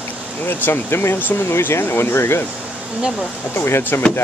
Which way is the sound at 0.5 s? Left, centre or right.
Left.